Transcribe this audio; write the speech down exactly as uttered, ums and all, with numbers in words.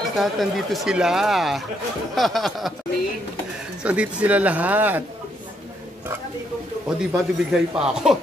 Lahat nandito sila. So, dito sila lahat. O, di ba, dumighay pa ako.